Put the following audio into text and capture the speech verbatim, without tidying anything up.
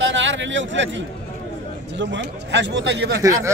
أنا أربعمية وثلاثين. المهم حاج بوطيب.